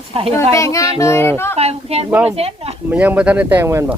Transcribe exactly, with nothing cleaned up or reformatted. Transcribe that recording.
เออแต่งงานเลยเนาะ ไปผูกแขน เมา ผู้ละเส้น มันยังบ่ทันได้แต่งแม่นบ่?